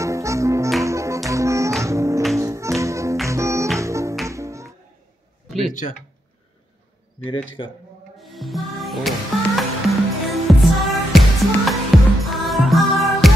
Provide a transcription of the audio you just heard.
मिर्चा, मिर्च का। Oh.